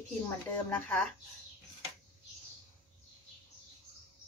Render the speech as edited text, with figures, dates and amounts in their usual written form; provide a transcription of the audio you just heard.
พิมพ์เหมือนเดิมนะคะ